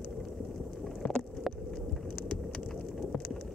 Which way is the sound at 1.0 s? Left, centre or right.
Centre.